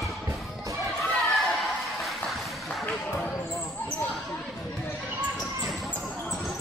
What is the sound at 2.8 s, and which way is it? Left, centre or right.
Basketball bounce, left.